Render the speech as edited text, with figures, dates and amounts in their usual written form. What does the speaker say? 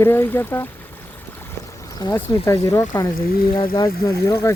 ઘરે આવી ગયા હતા અને અસ્મિતાજી રોકાણે છે. એ આજનો જે રોકાય.